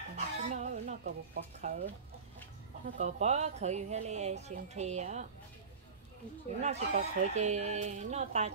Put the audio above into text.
Nó có một bọc khởi, nó có bó khởi hay là chuyện thì á, nó chỉ có khởi thì nó ta.